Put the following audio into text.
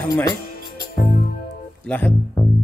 معي، لاحظ.